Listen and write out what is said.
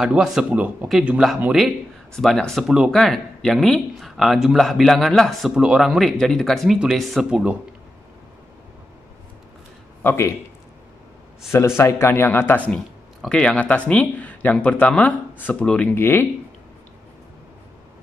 2, 10. Okey, jumlah murid sebanyak 10 kan. Yang ni jumlah bilangan lah 10 orang murid. Jadi dekat sini tulis 10. Okey. Selesaikan yang atas ni. Okey, yang atas ni, yang pertama RM10.